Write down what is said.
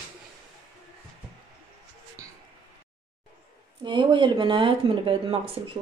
ايوا يا البنات، من بعد ما غسلت.